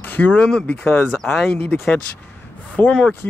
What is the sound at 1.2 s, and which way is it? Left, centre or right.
Speech, centre.